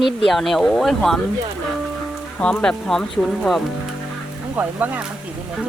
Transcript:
นิดเดียวเนี่ยโอ้ยหอม หอมแบบหอมฉุนหอม มันข่อยบ่งามมันสีได้แม่